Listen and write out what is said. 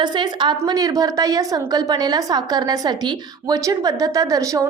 तसेच आत्मनिर्भरता या संकल्पनेला साकारण्यासाठी वचनबद्धता दर्शवून.